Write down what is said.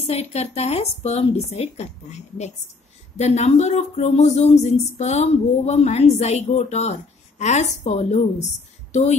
Decide करता है? Sperm decide करता है। Next, the number of chromosomes in sperm, ovum and zygote are as follows. तो